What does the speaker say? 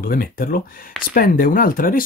Dove metterlo, spende un'altra risorsa.